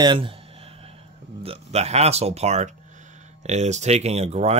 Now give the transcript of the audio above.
And the hassle part is taking a